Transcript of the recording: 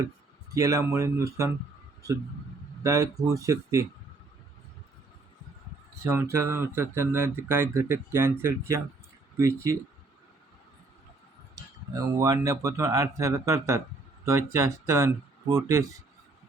केल्यामुळे नुकसानदायक होऊ शकते. संशोधनानुसार चंदनाचे काही घटक कॅन्सरच्या पेशी वाढण्यापासून अडथळा करतात. त्वचा, स्तन, प्रोस्टेट.